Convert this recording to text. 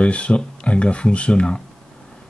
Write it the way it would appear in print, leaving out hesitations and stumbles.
Deso el ga funsionà.